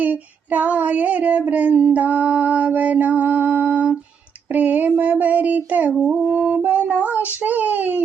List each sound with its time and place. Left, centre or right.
0.0 s female singing: right
4.5 s child singing: right
6.3 s music: right
7.4 s speech: right